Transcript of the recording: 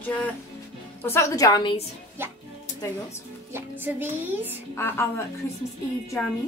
We'll start with the jammies. Yeah. There you go. Yeah, so these are our Christmas Eve jammies.